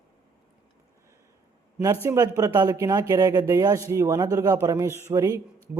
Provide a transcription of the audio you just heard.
ನರಸಿಂಹರಾಜಪುರ ತಾಲೂಕಿನ ಕೆರೆಗದ್ದೆಯ ಶ್ರೀ ವನದುರ್ಗಾ ಪರಮೇಶ್ವರಿ.